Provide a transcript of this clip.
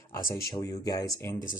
As I show you guys in this